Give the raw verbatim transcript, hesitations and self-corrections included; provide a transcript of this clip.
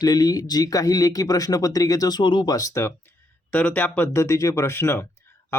जी काही लेखी प्रश्नपत्रिकेचं स्वरूप असतं, तर त्या पद्धतीचे प्रश्न.